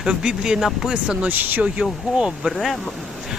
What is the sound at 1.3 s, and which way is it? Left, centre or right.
Speech, right.